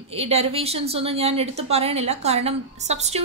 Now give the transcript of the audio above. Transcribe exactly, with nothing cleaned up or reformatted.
ഈ ഡെറിവേഷൻസ് ഒന്നും ഞാൻ എടുത്ത് പറയണില്ല, കാരണം സബ്സ്റ്റിറ്റ്യൂട്ട്.